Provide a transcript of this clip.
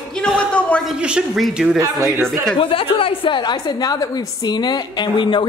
You know what though, Morgan? You should redo this later because... Well, that's what I said. I said now that we've seen it and we know